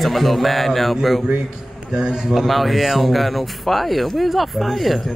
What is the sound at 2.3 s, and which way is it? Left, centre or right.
Speech, centre.